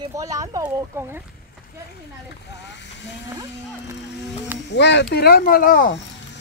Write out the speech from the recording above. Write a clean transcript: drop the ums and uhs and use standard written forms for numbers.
Volando vos con él. Qué original está. Güey, tirémoslo.